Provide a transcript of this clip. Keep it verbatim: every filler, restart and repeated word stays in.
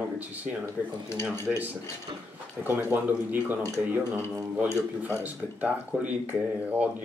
Che ci siano e che continuino ad esserci. È come quando mi dicono che io non, non voglio più fare spettacoli, che odio.